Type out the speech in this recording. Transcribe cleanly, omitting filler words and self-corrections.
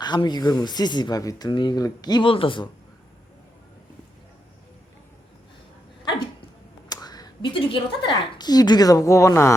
আমি কি করবো? সিসি ভাবি, তুমি এগুলো কি বলতেছো? আর ভিতরে ঢুকে গেল তাড়াতাড়ি। কি ঢুকে যাবো কবা না।